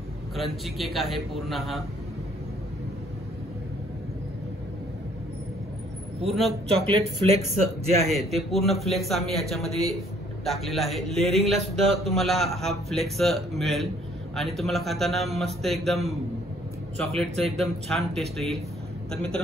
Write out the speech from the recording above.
Crunchy cake आहे पूर्ण हा. पूर्ण चॉकलेट फ्लेक्स जे आहे ते पूर्ण फ्लेक्स आम्ही याच्यामध्ये टाकलेला आहे. लेअरिंगला सुद्धा तुम्हाला हा फ्लेक्स मिळेल आणि तुम्हाला खाताना मस्त एकदम चॉकलेटचं एकदम छान टेस्ट येईल. तर मित्रांनो.